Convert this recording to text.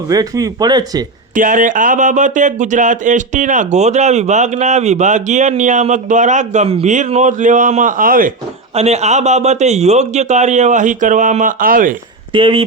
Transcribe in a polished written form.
વેઠવી પડે છે. ત્યારે આ બાબતે ગુજરાત એસટીના ગોધરા વિભાગના વિભાગીય નિયામક દ્વારા ગંભીર નોંધ લેવામાં આવે અને આ બાબતે યોગ્ય કાર્યવાહી કરવામાં આવે તેવી.